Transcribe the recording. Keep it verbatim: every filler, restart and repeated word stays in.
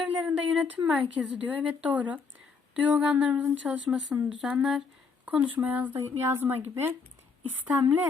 Görevlerinde yönetim merkezi diyor. Evet, doğru. Duyu organlarımızın çalışmasını düzenler. Konuşma, yazma gibi istemli.